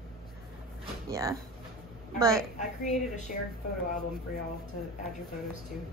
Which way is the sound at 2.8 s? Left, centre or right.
Left.